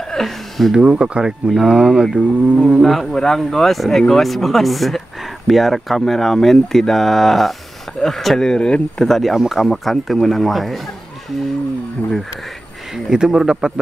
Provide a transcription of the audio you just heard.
Aduh, kakarek menang, aduh. Nah, urang gos, eh gos bos. Biar kameramen tidak celeureun, teu tadi amek-amekan teu meunang wae. Aduh. Itu baru dapat.